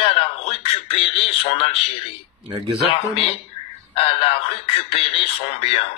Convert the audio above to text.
Elle a récupéré son Algérie. Exactement. L'armée, elle a récupéré son bien.